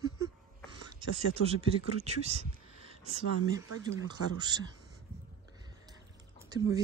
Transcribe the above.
Сейчас я тоже перекручусь с вами. Пойдем, мой хороший. Ты мой.